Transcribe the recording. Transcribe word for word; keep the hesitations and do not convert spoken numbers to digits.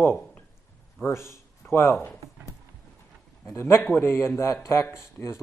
Quote, verse twelve. And iniquity in that text is